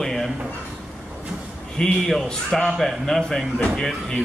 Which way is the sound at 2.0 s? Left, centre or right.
Centre.